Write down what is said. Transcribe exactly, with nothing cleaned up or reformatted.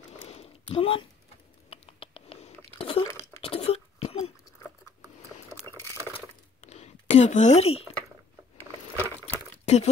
Come on. Get the food. Get the food. Come on. Good buddy. Good.